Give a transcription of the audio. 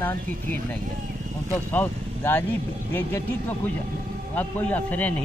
नाम की चीज़ नहीं है। उनको सौ गाली बेइज्जती तो कुछ अब कोई असर नहीं।